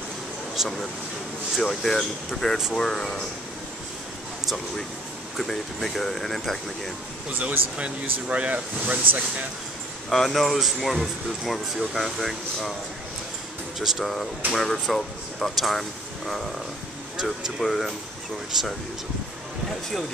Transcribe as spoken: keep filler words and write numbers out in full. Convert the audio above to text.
Something that I feel like they hadn't prepared for. Uh, something that we could maybe make a, an impact in the game. Was it always the plan to use it right at right in the second half? Uh, no, it was more of a, it was more of a feel kind of thing. Um, just uh, whenever it felt about time uh, to, to put it in, is when we decided to use it. How do you feel?